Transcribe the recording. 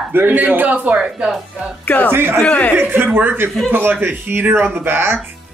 There you go. And then go for it. Go, go. Go. I think it could work if we put like a heater on the back.